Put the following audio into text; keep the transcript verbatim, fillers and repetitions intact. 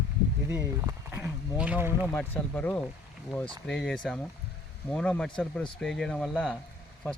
ఇది మోనోను మట్టి sulphur spray చేశాము. మోనో మట్టి సల్ఫర్ స్ప్రే చేయడం వల్ల ఫస్ట్.